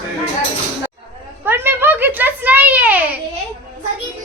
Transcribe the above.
पण मी बघितलंच नाहीये.